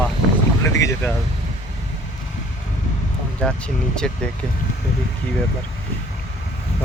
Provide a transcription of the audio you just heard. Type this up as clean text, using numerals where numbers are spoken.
সামনের দিকে যেতে হবে। আমি যাচ্ছি নিচের দিকে, দেখি কী ব্যাপার।